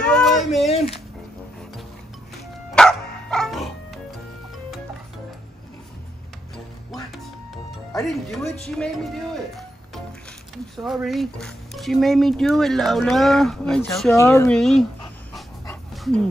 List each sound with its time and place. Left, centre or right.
0.0 s a sound: centre
0.7 s a sound: centre
2.7 s music: centre
7.5 s music: centre
10.5 s speech: centre
15.3 s dog: centre